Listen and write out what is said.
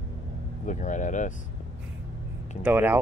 Looking right at us. Throw it out.